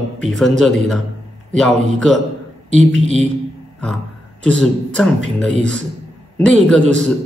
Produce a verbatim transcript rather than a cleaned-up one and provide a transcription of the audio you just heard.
比分这里呢要一个一比一啊，就是战平的意思。另一个就是。